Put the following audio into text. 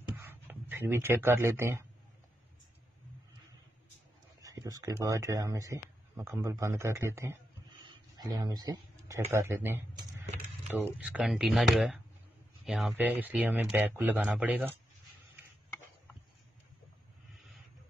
तो फिर भी चेक कर लेते हैं। फिर उसके बाद जो है हम इसे मुकम्मल बंद कर लेते हैं। पहले हम इसे चेक कर लेते हैं। तो इसका एंटीना जो है यहाँ पे है, इसलिए हमें बैक को लगाना पड़ेगा।